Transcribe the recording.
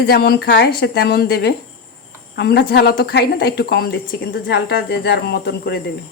যেমন খায় সে তেমন দেবে। আমরা ঝাল অত খাই না, তাই একটু কম দিচ্ছি, কিন্তু ঝালটা যে যার মতন করে দেবে।